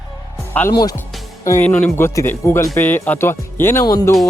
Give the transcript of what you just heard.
Almost ಏನು ನಿಮ್ಗೆ ಗೊತ್ತಿದೆ, ಗೂಗಲ್ ಪೇ ಅಥವಾ ಏನೋ ಒಂದು.